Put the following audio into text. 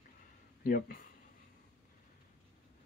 Yep.